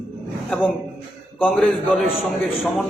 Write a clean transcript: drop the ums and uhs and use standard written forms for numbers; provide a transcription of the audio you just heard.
এবং কংগ্রেস দলের সঙ্গে সমন্বয়।